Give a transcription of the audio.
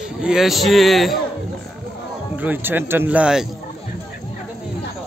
EAC ruoi ṭhen ṭan lai.